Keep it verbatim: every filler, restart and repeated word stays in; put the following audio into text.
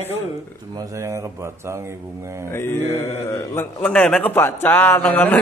Cuma saya yang kebacang ibunge. Iya, leng lengene kebaca, lengene.